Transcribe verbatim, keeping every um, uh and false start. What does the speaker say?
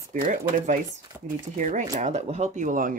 Spirit, what advice we need to hear right now that will help you along